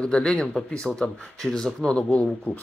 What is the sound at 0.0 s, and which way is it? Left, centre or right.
Speech, centre.